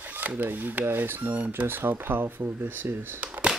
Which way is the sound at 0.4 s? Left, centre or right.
Right.